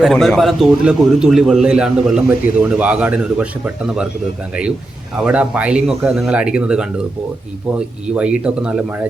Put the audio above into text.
കരിമ്പാൽ പാലം തോട്ടിലൊക്കെ ഒരു തുള്ളി വെള്ളമില്ലാണ്ട് വെള്ളം പറ്റിയതുകൊണ്ട് വാഗാടിന് ഒരുപക്ഷെ പെട്ടെന്ന് വർക്ക് തീർക്കാൻ കഴിയും. അവിടെ പൈലിംഗ് ഒക്കെ നിങ്ങൾ അടിക്കുന്നത് കണ്ടു. ഇപ്പോൾ ഈ വൈകിട്ടൊക്കെ നല്ല മഴ.